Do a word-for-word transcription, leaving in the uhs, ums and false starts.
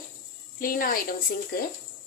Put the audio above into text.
க்ளீனாக ஆகிடும் சிங்க்கு.